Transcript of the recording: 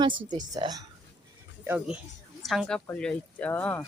할 수도 있어요. 여기 장갑 걸려 있죠.